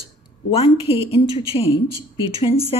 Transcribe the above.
One key interchange between